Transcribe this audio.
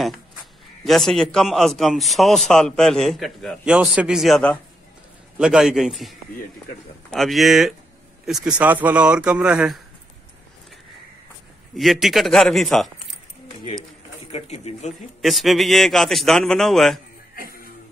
जैसे ये कम अज कम 100 साल पहले या उससे भी ज्यादा लगाई गई थी। अब ये इसके साथ वाला और कमरा है। ये टिकट घर भी था। ये टिकट की विंडो थी। इसमें भी ये एक आतिशदान बना हुआ है।